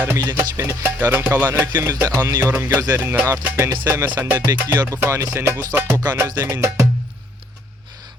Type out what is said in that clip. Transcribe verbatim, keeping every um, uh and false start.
Miydin hiç beni? Yarım kalan öykümüzde anlıyorum gözlerinden. Artık beni sevmesen de bekliyor bu fani seni vuslat kokan özleminde.